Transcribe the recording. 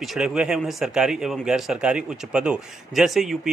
पिछड़े हुए हैं, उन्हें सरकारी एवं गैर सरकारी उच्च पदों जैसे